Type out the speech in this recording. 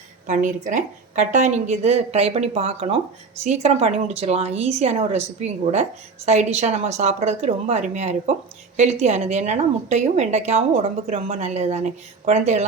பண்ணியிருக்கிறேன். கட்டாயம் நீங்கள் இது ட்ரை பண்ணி பார்க்கணும். சீக்கிரம் பண்ணி முடிச்சிடலாம். ஈஸியான ஒரு ரெசிபியும் கூட. சைட் டிஷ்ஷாக நம்ம சாப்பிட்றதுக்கு ரொம்ப அருமையாக இருக்கும். ஹெல்த்தியானது. என்னென்னா முட்டையும் வெண்டைக்காயும் உடம்புக்கு ரொம்ப நல்லது தானே. குழந்தைகள்லாம்.